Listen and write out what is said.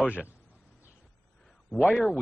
Wire.